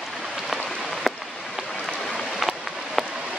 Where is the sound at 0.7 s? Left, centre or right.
Centre.